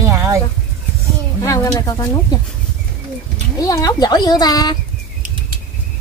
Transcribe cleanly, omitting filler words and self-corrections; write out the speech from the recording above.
Nhà ơi. Không, ra mày coi con nuốt chưa. Ý ăn ốc giỏi dữ ta.